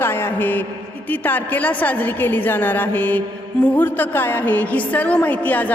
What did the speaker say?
काय आहे, किती तारखेला साजरी केली जाणार आहे, मुहूर्त काय आहे, ही सर्व माहिती आज.